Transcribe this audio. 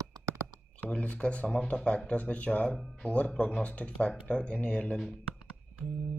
So we'll discuss some of the factors which are poor prognostic factor in ALL.